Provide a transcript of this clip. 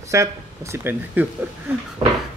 Set, masih pendek.